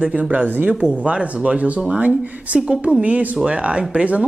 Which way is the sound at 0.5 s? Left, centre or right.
Right.